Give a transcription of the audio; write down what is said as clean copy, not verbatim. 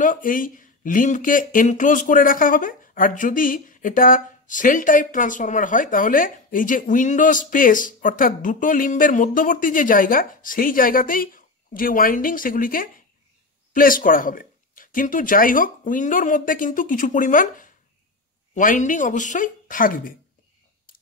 এই লিম্বকে এনক্লোজ করে রাখা হবে, আর যদি এটা shell type transformer হয় তাহলে এই যে উইন্ডো স্পেস, অর্থাৎ দুটো লিম্বের মধ্যবর্তী যে জায়গা, সেই জায়গাতেই যে ওয়াইন্ডিং সেগুলিকে প্লেস করা হবে। কিন্তু যাই হোক, উইন্ডোর মধ্যে কিন্তু কিছু পরিমাণ ওয়াইন্ডিং অবশ্যই থাকবে।